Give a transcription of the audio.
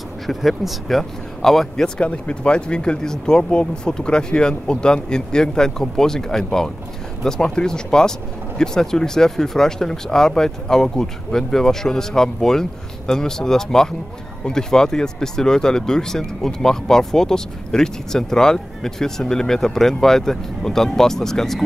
Shit happens, ja. Aber jetzt kann ich mit Weitwinkel diesen Torbogen fotografieren und dann in irgendein Composing einbauen. Das macht riesen Spaß. Gibt es natürlich sehr viel Freistellungsarbeit, aber gut, wenn wir was Schönes haben wollen, dann müssen wir das machen. Und ich warte jetzt, bis die Leute alle durch sind und mache ein paar Fotos, richtig zentral mit 14 mm Brennweite und dann passt das ganz gut.